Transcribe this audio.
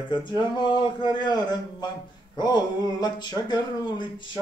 Hula.